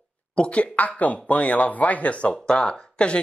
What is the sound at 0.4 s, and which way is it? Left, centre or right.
Speech, left.